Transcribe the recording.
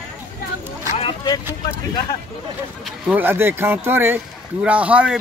तोला देखा तो रे टूरा हवे।